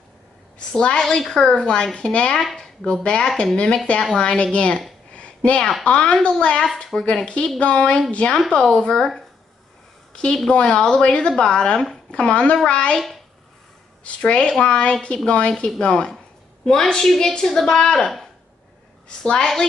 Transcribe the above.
Slightly curved line, connect, go back and mimic that line again. Now on the left, we're going to keep going, jump over, keep going all the way to the bottom, come on the right, straight line, keep going, keep going. Once you get to the bottom, slightly